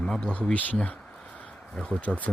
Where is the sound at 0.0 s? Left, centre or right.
Centre.